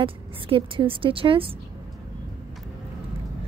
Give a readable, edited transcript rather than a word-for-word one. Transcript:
Skip 2 stitches.